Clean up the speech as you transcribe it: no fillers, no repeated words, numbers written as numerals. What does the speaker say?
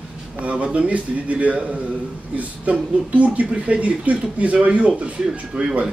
В одном месте видели, там, ну, турки приходили, кто их только не завоевал, там все время что-то воевали.